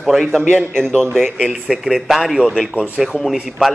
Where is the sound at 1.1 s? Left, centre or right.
Centre.